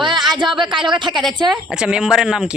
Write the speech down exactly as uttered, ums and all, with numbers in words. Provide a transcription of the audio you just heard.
আজ হবে কাল হবে, থেকে যাচ্ছে। আচ্ছা, মেম্বারের নাম কি?